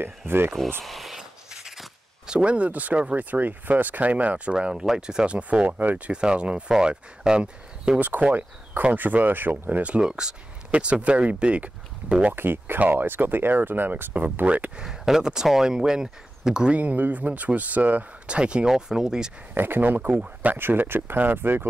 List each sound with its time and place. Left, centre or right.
0.3 s speech: right
0.8 s a sound: centre
2.3 s speech: right
6.2 s speech: centre
8.2 s speech: right
9.9 s speech: centre
12.4 s speech: right
14.8 s speech: centre
16.7 s speech: right
18.2 s speech: right
19.5 s speech: right